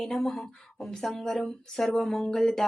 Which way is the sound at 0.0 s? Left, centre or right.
Centre.